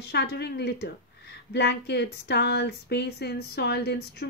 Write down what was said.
Shuddering litter. Blankets, towels, basins, soiled instruments.